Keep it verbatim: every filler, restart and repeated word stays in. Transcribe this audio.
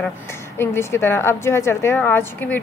English की तरह। अब जो है चलते हैं आज की वीडियो।